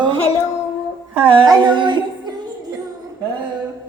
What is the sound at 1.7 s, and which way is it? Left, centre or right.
Music, right.